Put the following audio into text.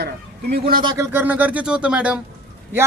तुम्ही गुन्हा दाखल करणं गरजेचं होतं मॅडम. या.